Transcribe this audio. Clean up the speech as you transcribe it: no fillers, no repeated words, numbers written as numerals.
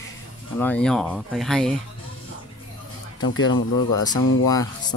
Loa nhỏ phải hay ấy. Trong kia là một đôi gọi là Sanwa.